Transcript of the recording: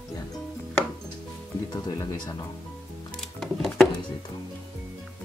Yan. Dito to ilagay sa ano. Dito guys, dito.